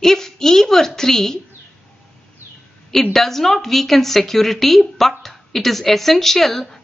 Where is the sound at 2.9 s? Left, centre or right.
Centre.